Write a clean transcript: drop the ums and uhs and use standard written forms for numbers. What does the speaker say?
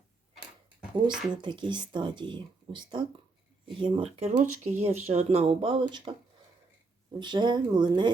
Ось на такій стадії. Ось так. Є маркерочки, є вже одна убавочка, вже млинець.